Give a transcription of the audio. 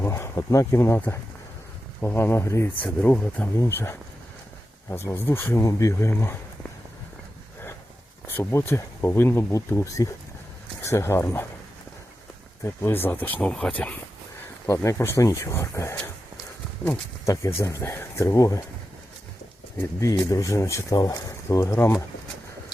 Одна кімната погано гріється, друга там інша. Розвоздушуємо, бігаємо. В суботі повинно бути у всіх все гарно. Тепло і затишно в хаті. Ладно, як пройшла ніч у Харкові? Ну, так як завжди. Тривоги, відбії, дружина читала телеграми.